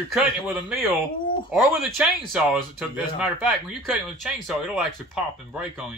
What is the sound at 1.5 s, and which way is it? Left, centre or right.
Speech, centre.